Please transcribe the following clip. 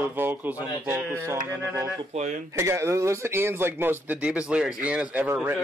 Vocals on the vocal song and the vocal playing. Hey guys, listen to Ian's like the deepest lyrics Ian has ever written.